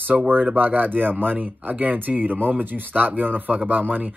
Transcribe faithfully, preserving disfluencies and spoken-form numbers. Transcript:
So worried about goddamn money. I guarantee you, the moment you stop giving a fuck about money,